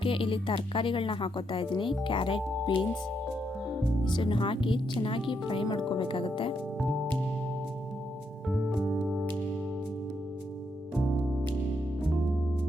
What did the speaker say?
ಇಲ್ಲಿ ತರಕಾರಿಗಳನ್ನ ಹಾಕೋತಾ ಇದ್ದೀನಿ. ಕ್ಯಾರೆಟ್, ಬೀನ್ಸ್ ಇಷ್ಟನ್ನು ಹಾಕಿ ಚೆನ್ನಾಗಿ ಫ್ರೈ ಮಾಡ್ಕೋಬೇಕಾಗತ್ತೆ.